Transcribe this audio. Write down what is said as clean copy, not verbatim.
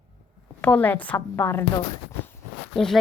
Polecam bardzo. Jeżeli